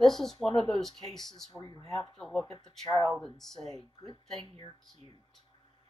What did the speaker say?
This is one of those cases where you have to look at the child and say, good thing you're cute.